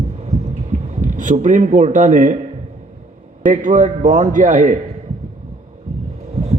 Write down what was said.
Supreme कोर्टाने electorate bond जे आहे.